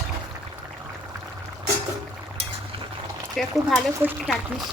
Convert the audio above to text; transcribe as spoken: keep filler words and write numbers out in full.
এটা খুব ভালো করে।